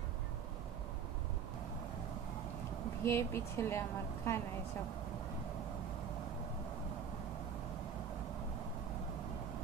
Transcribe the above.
VIP ছেলে আমার, খায় না এসব।